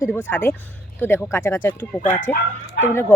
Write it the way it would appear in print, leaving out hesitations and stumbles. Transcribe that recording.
দেবো ছাদে। তো দেখো কাঁচা কাঁচা একটু পোকা আছে। তো।